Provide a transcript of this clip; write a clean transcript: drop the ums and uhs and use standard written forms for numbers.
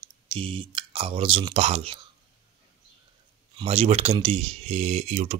ती आवर्जून पाहाल. माझी भटकंती हे यूट्यूब.